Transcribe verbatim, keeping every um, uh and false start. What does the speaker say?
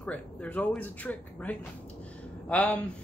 There's always a trick, right? Um.